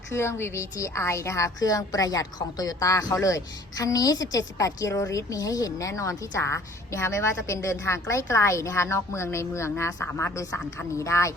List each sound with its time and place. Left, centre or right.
0.1 s a woman's voice: centre